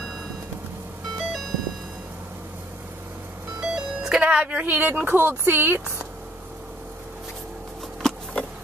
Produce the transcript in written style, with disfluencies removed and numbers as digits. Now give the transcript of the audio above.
It's going to have your heated and cooled seats.